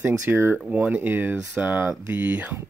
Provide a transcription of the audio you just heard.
Things here. One is the